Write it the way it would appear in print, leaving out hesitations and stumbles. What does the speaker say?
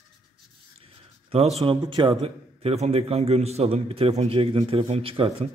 Daha sonra bu kağıdı telefonda ekran görüntüsü alın. Bir telefoncuya gidin, telefonu çıkartın.